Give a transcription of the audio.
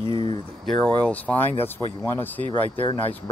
Gear oil is fine. That's what you want to see right there. Nice.